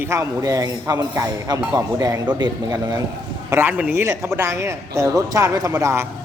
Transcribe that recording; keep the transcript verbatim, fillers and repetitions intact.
ข้าวหมูแดงข้าวมันไก่ข้าวหมูกรอบหมูแดงรสเด็ดเหมือนกันตรงนั้น ร้านแบบนี้แหละธรรมดาเงี้ยแต่รสชาติไม่ธรรมดา